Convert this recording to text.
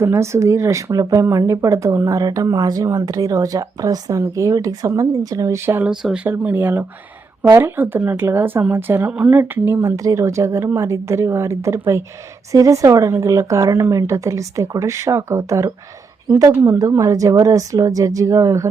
సుధీర్ రష్మిలపై మండిపడుతూ ఉన్నారట మాజీ మంత్రి రోజా. ప్రస్తుతానికి వీటికి సంబంధించిన విషయాలు సోషల్ మీడియాలో వైరల్ అవుతున్నట్లుగా సమాచారం. ఉన్నట్టుండి మంత్రి రోజా గారు వారిద్దరిపై సీరియస్ అవ్వడానికి గల కారణం ఏంటో తెలిస్తే కూడా షాక్ అవుతారు. ఇంతకుముందు మరి జబర్దస్త్లో జడ్జిగా.